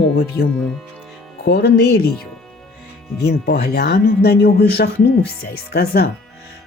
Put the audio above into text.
Мовив йому: Корнилію. Він поглянув на нього й жахнувся, і сказав: